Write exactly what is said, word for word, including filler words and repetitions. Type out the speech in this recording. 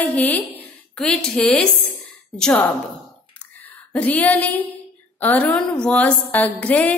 He quit his job. Really, Arun was a great.